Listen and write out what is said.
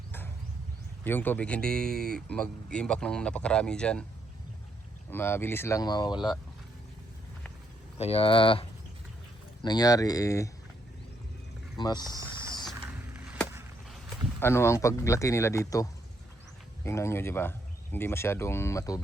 Yung tubig hindi mag-imbak ng napakarami dyan. Mabilis lang mawawala. Kaya nangyari eh mas ano ang paglaki nila dito. Tingnan nyo, di ba? Hindi masyadong matubig.